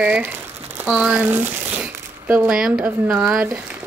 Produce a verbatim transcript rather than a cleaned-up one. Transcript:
On the land of Nod.